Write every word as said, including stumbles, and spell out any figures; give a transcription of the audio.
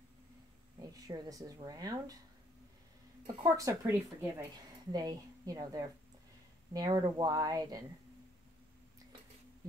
Make sure this is round. The corks are pretty forgiving. They, you know, they're narrow to wide, and